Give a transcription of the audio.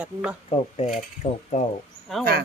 บ่ 98 99 เอ้า ค่ะ